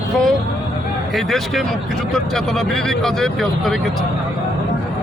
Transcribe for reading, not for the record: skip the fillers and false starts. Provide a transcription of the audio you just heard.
এই দেশকে মুক্তিযুদ্ধের চেতনা বিরোধী কাজে ব্যস্ত রেখেছে।